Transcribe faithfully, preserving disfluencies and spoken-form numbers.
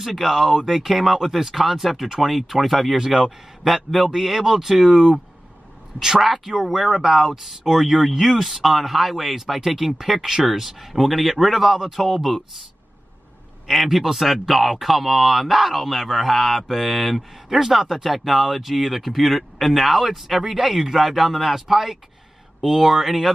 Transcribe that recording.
Ago, they came out with this concept, or twenty, twenty-five years ago, that they'll be able to track your whereabouts or your use on highways by taking pictures, and we're gonna get rid of all the toll booths. And people said, oh, come on, that'll never happen. There's not the technology, the computer. And now it's every day. You drive down the Mass Pike or any other